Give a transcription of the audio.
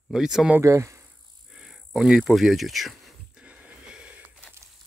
No i co mogę o niej powiedzieć?